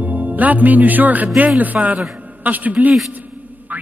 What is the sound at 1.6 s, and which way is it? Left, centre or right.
A man's voice, right.